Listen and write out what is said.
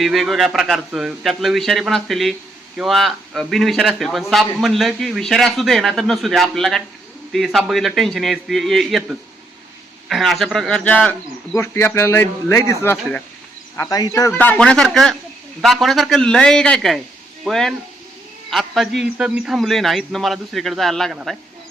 वेगवेगळ्या प्रकारचं, त्यातलं विषारी पण असतील किंवा बिनविषारी असतील, पण साप म्हणलं की विषारी असू दे ना तर नसू दे, आपल्याला काय ते साप बघितलं टेन्शन यायचं ते येतच. अशा प्रकारच्या गोष्टी आपल्याला लय लय दिसत असते. आता इथं दाखवण्यासारखं लय काय काय, पण आता जी इथं मी थांबलोय ना, इथनं मला दुसरीकडे जायला लागणार आहे.